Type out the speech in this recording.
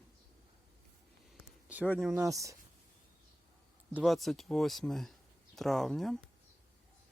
Сьогодні у нас 28 травня.